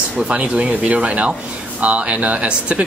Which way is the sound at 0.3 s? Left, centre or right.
Right.